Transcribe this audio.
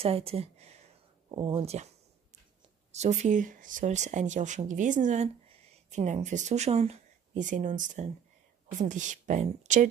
Seite. Und ja, so viel soll es eigentlich auch schon gewesen sein. Vielen Dank fürs Zuschauen. Wir sehen uns dann hoffentlich beim Charity.